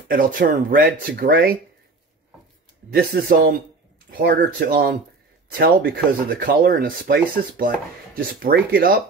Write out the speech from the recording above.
It'll turn red to gray. This is harder to tell because of the color and the spices, but just break it up.